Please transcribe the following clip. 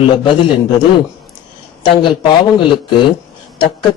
பதில் என்பது தங்கள் பாவங்களுக்கு தக்க.